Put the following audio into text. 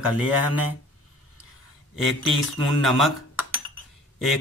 कर लिया है हमने। 1 टीस्पून नमक, 1।